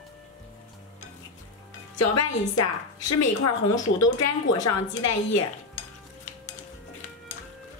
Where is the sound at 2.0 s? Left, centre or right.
Left.